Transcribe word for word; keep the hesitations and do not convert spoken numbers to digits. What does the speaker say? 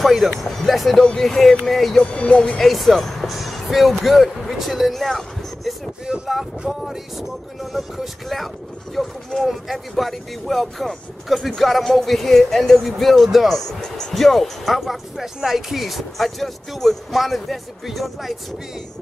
Equator. Blessed over here, man. Yo, come on, we ace up. Feel good, we chilling out. It's a real life party, smoking on a kush cloud. Yo, come on, everybody be welcome. Cause we got them over here and then we build them. Yo, I rock fresh Nikes. I just do it. Mine invested beyond light speed.